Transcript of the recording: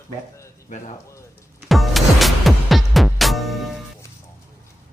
แบทแบทแล้ว